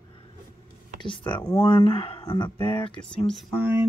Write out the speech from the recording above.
Just that one on the back, it seems fine.